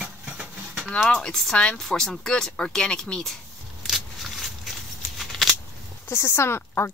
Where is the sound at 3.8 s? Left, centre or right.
Centre.